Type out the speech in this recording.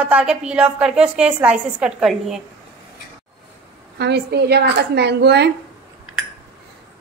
उतार के पील ऑफ करके उसके स्लाइसेस कट कर लिए। हम इस पे जो हमारे पास मैंगो है।